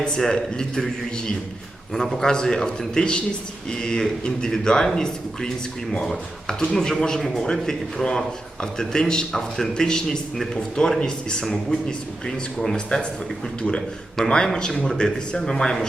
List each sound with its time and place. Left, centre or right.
0.2 s a man's voice: centre